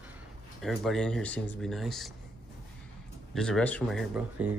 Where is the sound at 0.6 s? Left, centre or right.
Centre.